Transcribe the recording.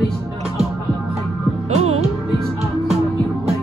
Ooh.